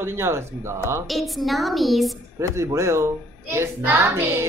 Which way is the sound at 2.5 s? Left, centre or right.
Right.